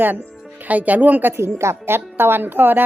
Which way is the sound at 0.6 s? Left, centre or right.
Right.